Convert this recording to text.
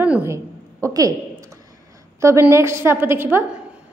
ନୁହେଁ। ଓକେ, ତ ଏବେ ନେକ୍ସଟ ସାପ ଦେଖିବା।